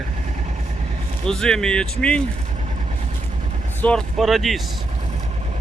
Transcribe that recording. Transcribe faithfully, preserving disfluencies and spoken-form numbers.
Озимий ячмінь, сорт Парадіс.